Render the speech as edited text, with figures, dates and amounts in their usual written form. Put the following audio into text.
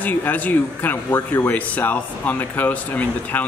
As you kind of work your way south on the coast, I mean, the towns